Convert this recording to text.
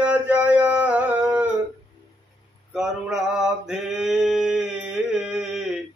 जय करुणाब्धे।